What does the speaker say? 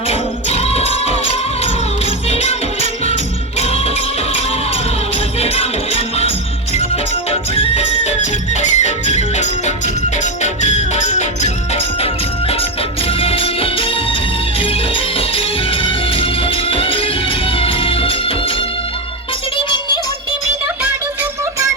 పసిడివన్నీ ఒంటి మీద పాడు సూపు.